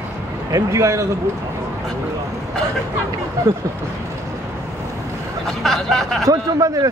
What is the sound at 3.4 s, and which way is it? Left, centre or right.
Speech, right.